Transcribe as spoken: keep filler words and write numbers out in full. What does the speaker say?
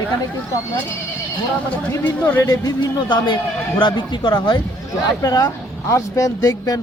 এখানে কিন্তু আপনার ঘোড়া মানে বিভিন্ন রেটে বিভিন্ন দামে ঘোড়া বিক্রি করা হয়। তো আপনারা আসবেন, দেখবেন।